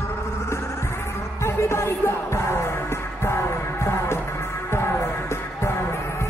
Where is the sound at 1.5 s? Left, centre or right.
Left.